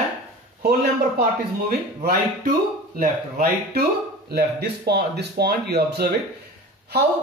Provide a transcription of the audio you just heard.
Whole number part is moving right to left, right to left. This point you observe it. How?